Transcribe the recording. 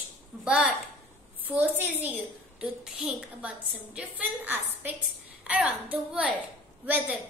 but forces you to think about some different aspects around the world, whether